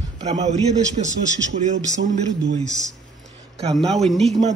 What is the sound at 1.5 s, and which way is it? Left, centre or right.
Speech, right.